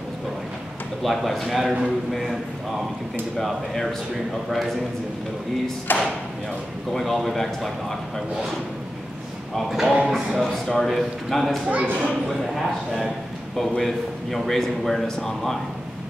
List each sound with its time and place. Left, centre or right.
1.0 s a man's voice: centre
4.5 s a man's voice: centre
5.9 s speech: left
6.9 s a man's voice: centre
9.7 s speech: centre
10.4 s a man's voice: centre
11.7 s speech: right
12.3 s a man's voice: centre